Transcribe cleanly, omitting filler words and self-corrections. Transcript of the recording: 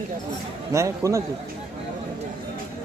नाही, कोणाची?